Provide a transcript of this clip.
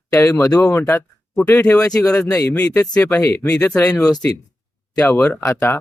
त्यावेळी मधुभाऊ म्हणतात, कुठेही ठेवायची गरज नाही, मी इथेच सेफ आहे, मी इथेच राहीन व्यवस्थित. त्यावर आता.